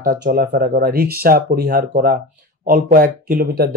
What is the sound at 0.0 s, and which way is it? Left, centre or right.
Speech, right.